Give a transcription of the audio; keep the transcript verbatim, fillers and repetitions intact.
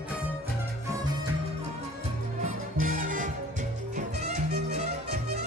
(no speech)